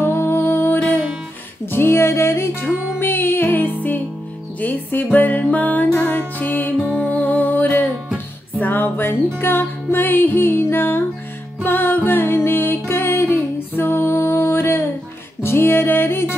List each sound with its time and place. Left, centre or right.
0.0 s music: left